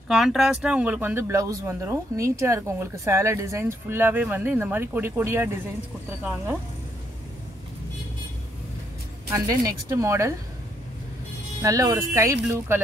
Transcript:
கான்ட்ராஸ்டாக உங்களுக்கு வந்து ப்ளவுஸ் வந்துடும். நீட்டாக இருக்கும் உங்களுக்கு. சேலை டிசைன்ஸ் ஃபுல்லாகவே வந்து இந்த மாதிரி கொடி கொடியாக டிசைன்ஸ் கொடுத்துருக்காங்க. And then next model நல்ல ஒரு ஸ்கை ப்ளூ.